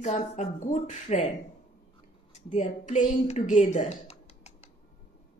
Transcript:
Become a good friend. They are playing together.